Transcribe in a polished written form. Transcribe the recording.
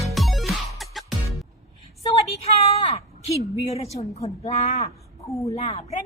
สวัสดีค่ะ ถิ่นวีรชนคนกล้า คู่ล่าพระ